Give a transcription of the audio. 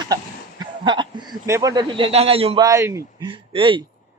Na hivyo ndo tuliendanga nyumbani. Hey.